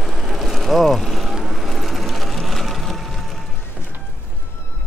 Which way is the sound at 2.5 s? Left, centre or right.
Centre.